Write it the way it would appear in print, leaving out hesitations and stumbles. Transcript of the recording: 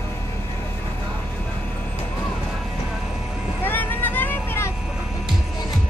Καλά, εμένα δεν με πειράζει.